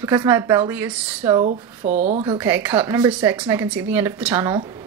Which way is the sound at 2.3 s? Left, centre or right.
Centre.